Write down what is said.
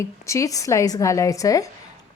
चीज slice घालायचं आहे.